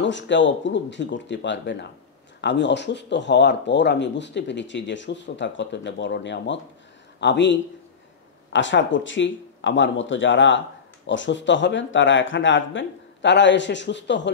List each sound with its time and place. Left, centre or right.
0.0 s speech: left